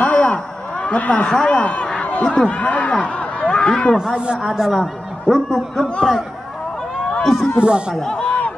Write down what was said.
Karena saya itu hanya adalah untuk geprek isi kedua saya.